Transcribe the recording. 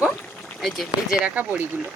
এই যে ভেজে রাখা বড়িগুলো।